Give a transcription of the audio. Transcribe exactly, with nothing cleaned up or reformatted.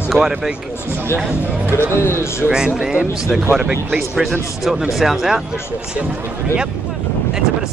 Quite a big Grand Dams, they're quite a big police presence sorting themselves out. Yep, that's a bit of